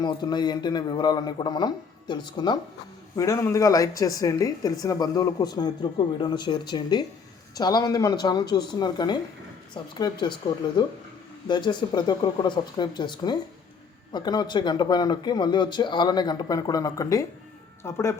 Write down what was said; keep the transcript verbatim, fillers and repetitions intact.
అవుతున్నాయి ఏంటనే వివరాలన్నీ కూడా మనం తెలుసుకుందాం. వీడియోను ముందుగా లైక్ చేసేయండి, తెలిసిన బంధువులకు స్నేహితులకు వీడియోను షేర్ చేయండి. చాలామంది మన ఛానల్ చూస్తున్నారు కానీ సబ్స్క్రైబ్ చేసుకోవట్లేదు. దయచేసి ప్రతి ఒక్కరు కూడా సబ్స్క్రైబ్ చేసుకుని పక్కన వచ్చే గంట పైన నొక్కి మళ్ళీ వచ్చే ఆల్ అనే గంట పైన కూడా నొక్కండి. అప్పుడే.